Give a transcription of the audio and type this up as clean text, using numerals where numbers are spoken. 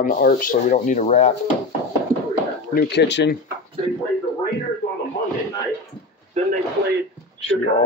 On the arch, so we don't need a wrap. New kitchen. They played the Raiders on a Monday night. Then they played Should be all.